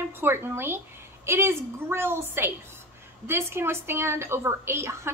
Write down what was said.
Importantly, it is grill safe. This can withstand over 800